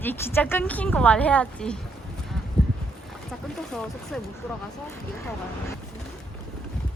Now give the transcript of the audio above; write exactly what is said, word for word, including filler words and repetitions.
이 기차 끊긴 거 말해야지. 기차 끊겨서 숙소에 못 돌아가서 이거 타고 가요.